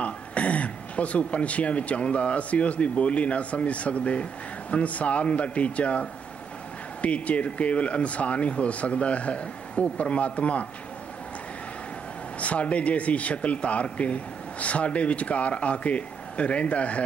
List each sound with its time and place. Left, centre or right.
0.0 s a man's voice: left
12.4 s a man's voice: left